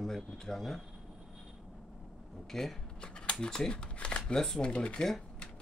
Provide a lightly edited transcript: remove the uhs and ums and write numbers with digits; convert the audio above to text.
மாதிரி கொடுத்துருக்காங்க. Okay, keychain plus உங்களுக்கு.